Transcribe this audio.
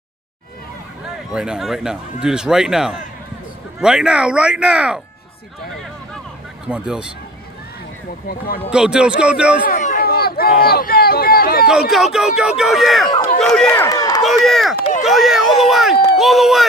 Right now, right now. We'll do this right now. Right now, right now. Come on, Dills. Come on, come on, come on. Go, Dills, go, Dills. Go, go, go, go, go, yeah! Go, yeah! Go, yeah! Go, yeah! All the way! All the way!